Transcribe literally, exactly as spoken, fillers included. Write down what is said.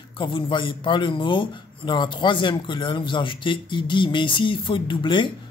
Quand vous ne voyez pas le mot, dans la troisième colonne, vous ajoutez E D. Mais ici, il faut doubler.